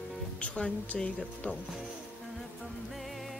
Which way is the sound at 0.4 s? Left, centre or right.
Left.